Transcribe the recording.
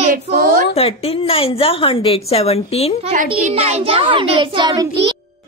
4. 13 9 za 117. 13 9 za 117.